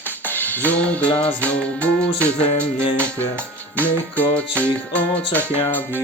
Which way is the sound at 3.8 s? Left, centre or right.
Left.